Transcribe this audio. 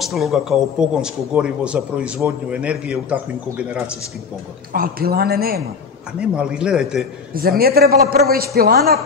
Ostaloga kao pogonsko gorivo za proizvodnju energije u takvim kogeneracijskim pogonima. Ali pilane nema. A nema, ali gledajte. Zar nije trebala prvo ići pilana,